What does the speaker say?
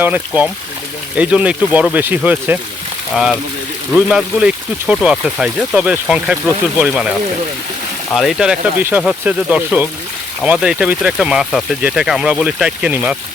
অনেক কম, এই জন্য একটু বড় বেশি হয়েছে। আর রুই মাছগুলো একটু ছোট আছে সাইজে, তবে সংখ্যায় প্রচুর পরিমাণে আছে। আর এটার একটা বিষয় হচ্ছে যে দর্শক, আমাদের এটার ভিতরে একটা মাছ আছে যেটাকে আমরা বলি টাইটকেনি মাছ।